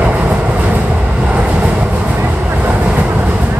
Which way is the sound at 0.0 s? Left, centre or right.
Right.